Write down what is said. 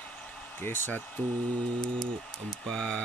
Oke, 1 4.